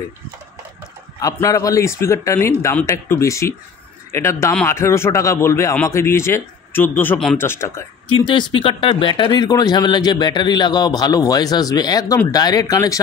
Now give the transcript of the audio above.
আপনারা পারলে স্পিকারটা নিন, দামটা একটু বেশি। এটার দাম 1800 টাকা বলবে, আমাকে দিয়েছে 1450 টাকায়। কিন্তু এই স্পিকারটার ব্যাটারির কোনো ঝামেলা, যে ব্যাটারি লাগাও ভালো ভয়েস আসবে, একদম ডাইরেক্ট কানেকশান।